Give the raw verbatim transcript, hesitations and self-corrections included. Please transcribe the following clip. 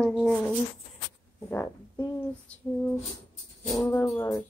I got these two rainbow rose.